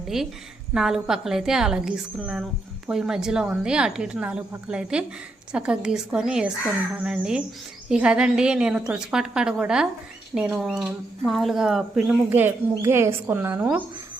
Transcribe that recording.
నాలుగు పక్కలైతే అలా గీసుకున్నాను. పొయ్యి మధ్యలో ఉంది, అటు ఇటు నాలుగు పక్కలైతే చక్కగా గీసుకొని వేసుకుంటున్నానండి. ఇక అదండి, నేను తులసికోట కాడ కూడా నేను మామూలుగా పిండి ముగ్గే వేసుకున్నాను.